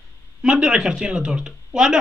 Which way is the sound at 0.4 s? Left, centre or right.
Centre.